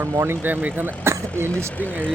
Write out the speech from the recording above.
Morning time এখানে interesting.